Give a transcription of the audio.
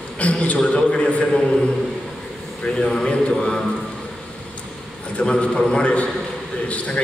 Y sobre todo quería hacer un pequeño llamamiento al tema de los palomares. Se están